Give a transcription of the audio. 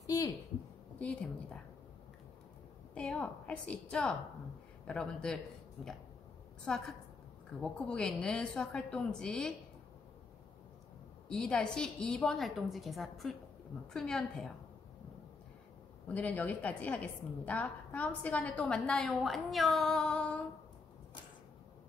1이 됩니다. 어때요? 할 수 있죠? 여러분들 그러니까 수학 그 워크북에 있는 수학 활동지 2-2번 활동지 계산 풀면 돼요. 오늘은 여기까지 하겠습니다. 다음 시간에 또 만나요. 안녕.